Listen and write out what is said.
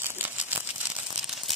(no speech)